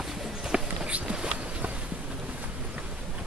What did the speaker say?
(no speech)